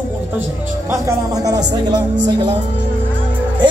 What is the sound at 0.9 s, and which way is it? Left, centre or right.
Speech, centre.